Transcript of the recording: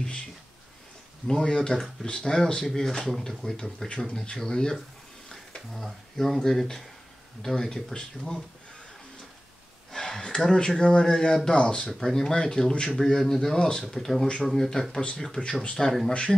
Ну, я так представил себе, что он такой там почетный человек. И он говорит: давайте постригу. Короче говоря, я отдался, понимаете, лучше бы я не давался, потому что он мне так постриг, причем старой машины.